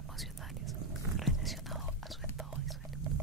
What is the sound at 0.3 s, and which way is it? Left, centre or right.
Whispering, right.